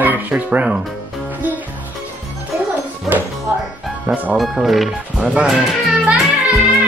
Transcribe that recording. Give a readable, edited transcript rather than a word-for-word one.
Your shirt's brown. This one's really hard. That's all the colors. Bye-bye. Bye.